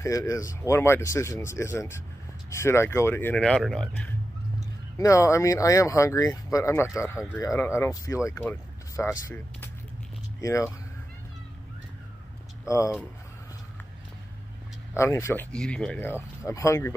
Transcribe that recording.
It is one of my decisions isn't should I go to In-N-Out or not. No, I mean, I am hungry, but I'm not that hungry. I don't feel like going to fast food, you know? I don't even feel like eating right now. I'm hungry, but